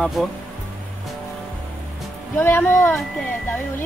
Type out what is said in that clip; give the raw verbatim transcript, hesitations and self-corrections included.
Yo me llamo este, David.